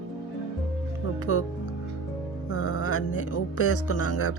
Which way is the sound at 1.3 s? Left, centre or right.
Left.